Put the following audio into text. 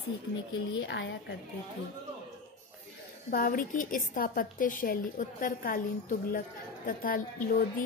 सीखने के लिए आया करते थे। बावड़ी की स्थापत्य शैली उत्तरकालीन तुगलक तथा लोदी।